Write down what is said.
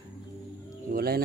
Hiwalay na.